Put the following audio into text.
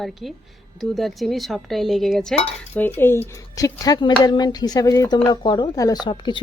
আর কি, দুধ আর চিনি সবটাই লেগে গেছে। তো এই ঠিকঠাক মেজারমেন্ট হিসাবে যদি তোমরা করো তাহলে সব কিছু।